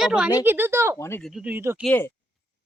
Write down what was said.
કોને કીધું તો? કોને કીધું તું એ તો કે.